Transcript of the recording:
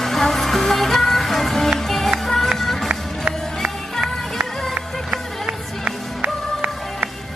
初恋がはじけた、胸が言って苦しい。